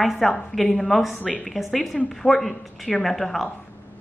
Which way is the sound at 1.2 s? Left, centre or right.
Left.